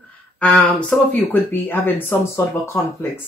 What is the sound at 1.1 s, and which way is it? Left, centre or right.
Speech, left.